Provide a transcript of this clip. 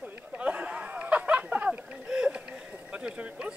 Warte, ich schon mit Bus?